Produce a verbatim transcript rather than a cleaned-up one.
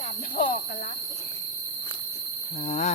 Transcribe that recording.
สามดอกกันละ อ่า